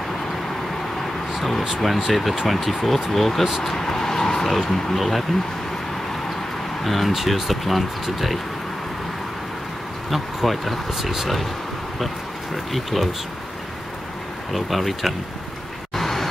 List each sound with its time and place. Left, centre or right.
2.0 s speech: centre
3.6 s vehicle: centre
4.5 s speech: centre
6.8 s speech: centre
10.1 s speech: centre
12.7 s speech: centre
14.5 s speech: centre
16.0 s a sound: centre